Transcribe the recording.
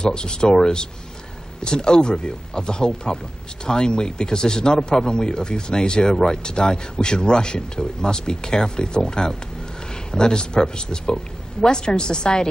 Lots of stories. It's an overview of the whole problem. It's time because this is not a problem of euthanasia, right to die. We should rush into it. It must be carefully thought out. And that is the purpose of this book. Western society.